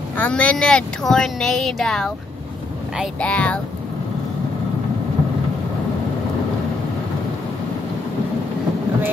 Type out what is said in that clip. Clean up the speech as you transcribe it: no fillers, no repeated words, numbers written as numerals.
I'm in a tornado right now.